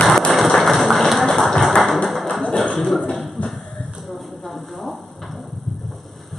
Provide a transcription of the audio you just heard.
Proszę bardzo.